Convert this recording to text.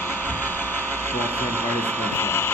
Sponsor, hard sponsor.